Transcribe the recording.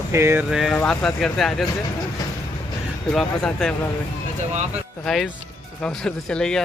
फिर बात बात करते हैं आर्यन से, फिर वापस आते हैं ब्लॉग में। अच्छा वहाँ पर तो गाइस तो चले गया।